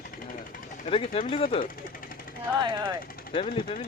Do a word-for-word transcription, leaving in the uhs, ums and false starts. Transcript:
হ্যাঁ। এটা কি ফ্যামিলিগত? হয় হয়। Family family.